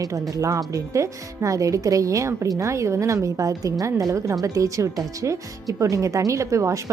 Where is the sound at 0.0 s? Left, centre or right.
Right.